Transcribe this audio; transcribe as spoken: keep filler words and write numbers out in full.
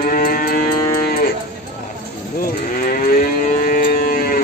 Arjuna.